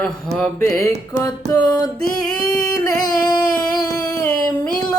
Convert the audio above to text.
হবে কত দিনে।